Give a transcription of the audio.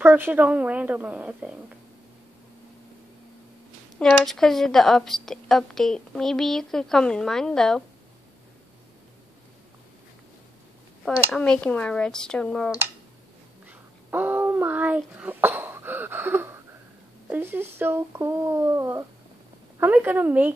Perch it on randomly, I think. No, it's because of the update. Maybe you could come in mine, though. But I'm making my redstone world. Oh my. Oh, this is so cool. How am I going to make